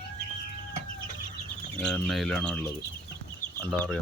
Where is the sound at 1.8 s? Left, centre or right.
Centre.